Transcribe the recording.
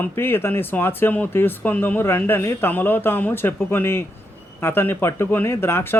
చంపి ఇతని స్వాస్థ్యము తీసుకొందుము రండని తమలో తాము చెప్పుకొని అతన్ని పట్టుకొని ద్రాక్ష.